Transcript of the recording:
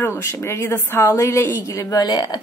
oluşabilir ya da sağlığıyla ilgili böyle.